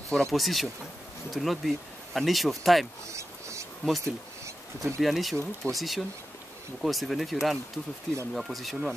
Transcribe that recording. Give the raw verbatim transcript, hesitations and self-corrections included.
For a position. It will not be an issue of time, mostly. It will be an issue of position, because even if you run two fifteen and you are position one,